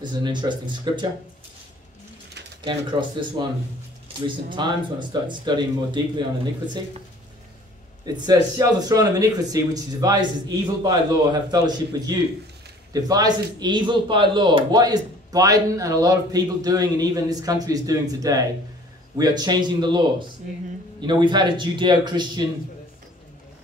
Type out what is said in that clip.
This is an interesting scripture. Came across this one recent times when I started studying more deeply on iniquity. It says, shall the throne of iniquity, which devises evil by law, have fellowship with you? Devises evil by law. What is Biden and a lot of people doing, and even this country is doing today? We are changing the laws. Mm-hmm. You know, we've had a Judeo-Christian